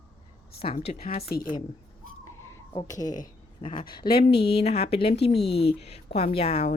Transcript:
3.5 cm โอเคนะคะ เล่มนี้นะคะเป็นเล่มที่มีความยาว